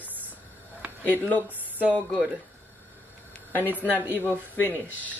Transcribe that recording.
It looks so good and it's not even finished.